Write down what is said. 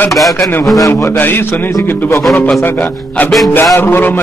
Da ka nin fasa fɔ da i sɔnni sigi dubakɔrɔ pasa kan, a bɛ da kɔrɔ.